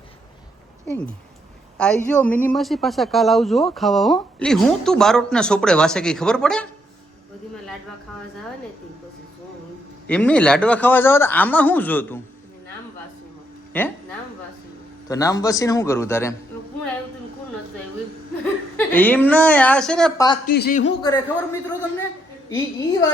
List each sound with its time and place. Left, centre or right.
0.9 s a man's voice: centre
10.1 s a man's voice: centre
13.7 s a man's voice: centre
15.0 s a man's voice: centre
18.8 s a man's voice: centre
20.5 s speech: left
22.4 s a man's voice: centre